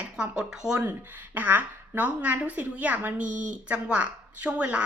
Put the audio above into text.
ความอดทนนะคะเนาะงานทุกสิ่งทุกอย่างมันมีจังหวะช่วงเวลา